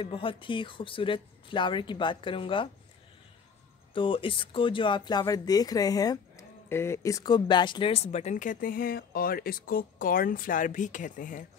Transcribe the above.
बहुत ही खूबसूरत फ्लावर की बात करूँगा। तो इसको जो आप फ्लावर देख रहे हैं, इसको बैचलर्स बटन कहते हैं और इसको कॉर्न फ्लावर भी कहते हैं।